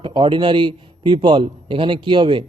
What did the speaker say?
Ordinary people, এখানে কি হবে?